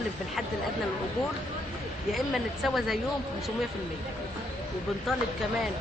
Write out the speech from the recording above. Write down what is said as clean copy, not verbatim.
بالحد الأدنى للاجور، يا اما نتساوى زيهم 500%، وبنطالب كمان.